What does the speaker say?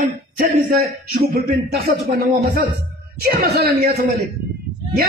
ཚེ་མི་ས་ཤུ་གུ་ཕུལ་པིན། དག་ས་ཚུགས་པ་ནང་བ་མ་སལ། ཅི་ཡ་མ་སལ་ལ་ཉེ་ཚང་མ་ལེ། ཉེ་